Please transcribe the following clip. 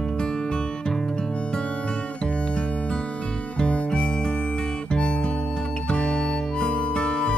(no speech)